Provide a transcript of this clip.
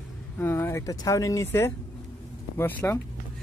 একটা ছাউনির নিচে বসলাম।